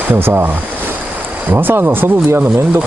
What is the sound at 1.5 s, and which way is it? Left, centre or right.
Speech, right.